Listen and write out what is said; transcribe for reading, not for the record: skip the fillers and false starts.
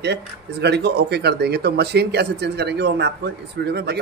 इस घड़ी को ओके कर देंगे। तो मशीन कैसे चेंज करेंगे वो मैं आपको इस वीडियो में।